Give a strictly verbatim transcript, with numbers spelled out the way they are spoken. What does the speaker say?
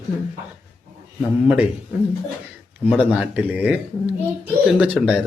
നമ്മുടെ നമ്മുടെ നാട്ടില് ഒരു പെങ്കൊച്ചുണ്ടായിരുന്നു.